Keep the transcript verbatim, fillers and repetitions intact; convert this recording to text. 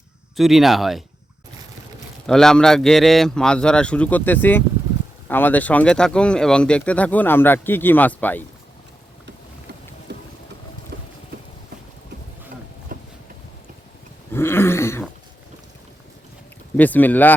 চুরি না হয়। তাহলে আমরা গেড়ে মাছ ধরা শুরু করতেছি। আমাদের সঙ্গে থাকুন এবং দেখতে থাকুন আমরা কি কি মাছ পাই। বিসমিল্লাহ।